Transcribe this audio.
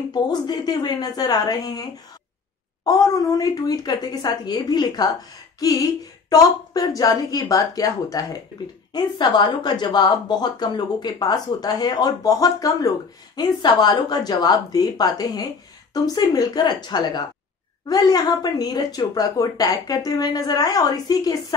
Post देते हुए नजर आ रहे हैं और उन्होंने ट्वीट करते के साथ ये भी लिखा कि टॉप पर जाने के बाद क्या होता है। इन सवालों का जवाब बहुत कम लोगों के पास होता है और बहुत कम लोग इन सवालों का जवाब दे पाते हैं। तुमसे मिलकर अच्छा लगा। वेल, यहाँ पर नीरज चोपड़ा को टैग करते हुए नजर आए और इसी के